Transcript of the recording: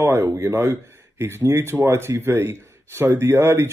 You know, he's new to ITV, so the early